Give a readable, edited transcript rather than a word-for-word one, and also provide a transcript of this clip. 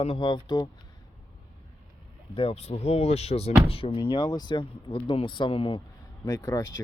Даного авто, де обслуговувалося, що мінялося в одному з самому найкращих.